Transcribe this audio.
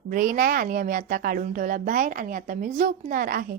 Brain आहे आणि आम्ही आता काढून ठेवला बाहेर आणि आता मी झोपणार आहे.